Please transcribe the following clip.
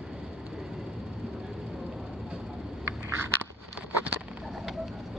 (no speech)